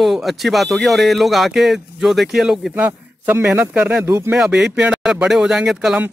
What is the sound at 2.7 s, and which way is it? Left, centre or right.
A man's voice, right.